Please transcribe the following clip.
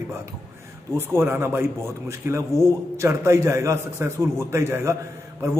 बात को, तो उसको हराना भाई बहुत मुश्किल है। वो चढ़ता ही जाएगा, सक्सेसफुल होता ही जाएगा, पर वो।